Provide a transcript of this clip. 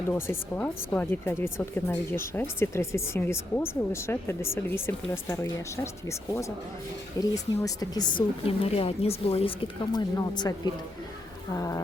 Досить склад. В складі 5% навіть є шерсті, 37 віскози, лише 58 поліестеру є шерсть, віскоза. Різні ось такі сукні нарядні з блискітками, но це під.